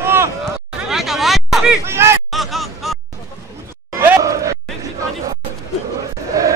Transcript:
Weiter, weiter!